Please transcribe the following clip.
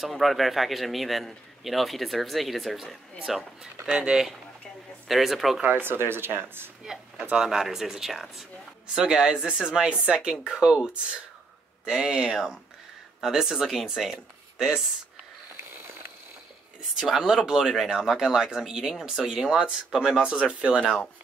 Someone brought a better package than me, then, you know, if he deserves it, he deserves it. Yeah. So, at the end of the day, there is a pro card, so there's a chance. Yeah. That's all that matters, there's a chance. Yeah. So guys, this is my second coat. Damn. Now this is looking insane. This is too, I'm a little bloated right now, I'm not gonna lie, because I'm eating, I'm still eating lots, but my muscles are filling out.